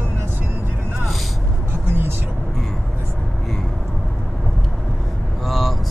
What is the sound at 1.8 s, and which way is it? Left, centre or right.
Vehicle, right.